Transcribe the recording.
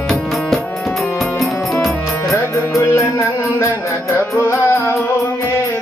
रघुकुल नंदन कब आओगे।